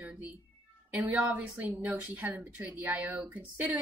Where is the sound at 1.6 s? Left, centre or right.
Centre.